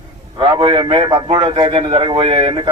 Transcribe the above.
రాబోయే మే 13వ తేదీన జరగబోయే ఎన్నికల.